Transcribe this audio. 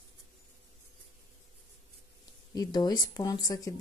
E 2 pontos aqui.